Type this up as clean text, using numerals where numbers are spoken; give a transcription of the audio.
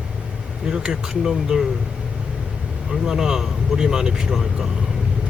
이렇게 큰 놈들 얼마나 물이 많이 필요할까.